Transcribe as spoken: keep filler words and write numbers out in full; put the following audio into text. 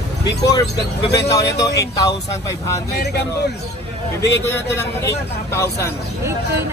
Before, nagbebenta ko nito eight thousand five hundred. American Bull. Bibigay ko na ito ng eight thousand. eight K.